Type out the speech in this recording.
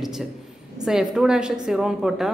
So f2 dash x 0ன்னு போட்டால்.